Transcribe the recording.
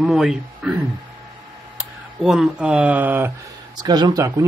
Мой, он, скажем так, у